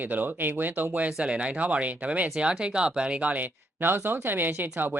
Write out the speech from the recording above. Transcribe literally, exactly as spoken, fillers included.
နေသလိုအိမ်ကွင်းသုံးပွဲဆက်လက်နိုင်ထားပါတယ်။ဒါပေမဲ့ဇယားထိပ်ကဘန်လီကလည်းနောက်ဆုံးချန်ပီယံရှစ်ခြောက်ပွဲ